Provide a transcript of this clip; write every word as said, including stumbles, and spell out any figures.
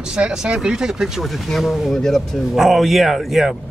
Sam, Sam, can you take a picture with your camera when we get up to? Uh... Oh, yeah, yeah.